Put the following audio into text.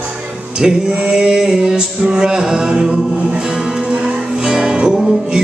Desperado, oh, you.